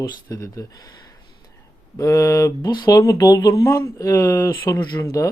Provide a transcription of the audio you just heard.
Site dedi. Bu formu doldurman sonucunda.